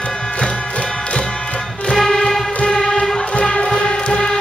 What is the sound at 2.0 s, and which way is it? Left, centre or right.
Music, centre.